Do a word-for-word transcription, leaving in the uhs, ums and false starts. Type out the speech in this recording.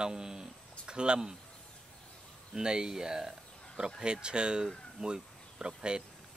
ក្នុងខ្លឹមនៃប្រភេទឈើមួយប្រភេទ។